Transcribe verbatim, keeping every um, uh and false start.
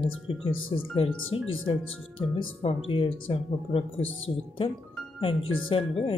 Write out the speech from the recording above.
Bugün sizler için güzel çiftimiz Fahriye Evcen ve Burak Özçivit'ten en güzel ve